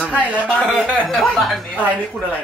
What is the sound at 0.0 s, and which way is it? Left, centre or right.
Speech, right.